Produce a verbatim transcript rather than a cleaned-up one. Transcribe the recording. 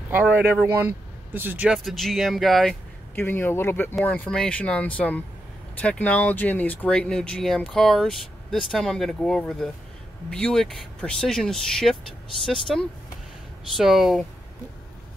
All right, everyone, this is Jeff the G M guy giving you a little bit more information on some technology in these great new G M cars. This time I'm gonna go over the Buick Precision Shift system. So